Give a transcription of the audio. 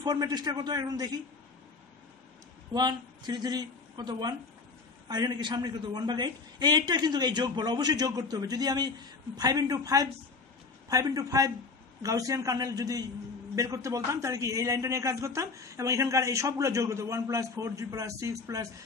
4 ম্যাট্রিক্সটা কত এখন দেখি, 1 3 3 কত 1, আর এখানে কি সামনে কত 1 ভাগ 8। এই 8টা কিন্তু এই যোগফল অবশ্যই যোগ করতে হবে। যদি আমি 5 into 5 5 into 5 Gaussian kernel যদি বের করতে বলতাম, তাহলে কি এই লাইনটা নিয়ে কাজ করতাম এবং এখানকার এই সবগুলো যোগ হতো, 1 plus 4 plus 6 plus।